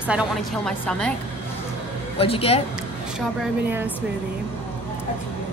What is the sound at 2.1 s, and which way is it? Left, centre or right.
Speech, centre.